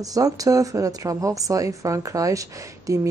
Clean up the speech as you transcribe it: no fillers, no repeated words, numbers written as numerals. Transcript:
Sorgte für eine Traumhochzeit in Frankreich, die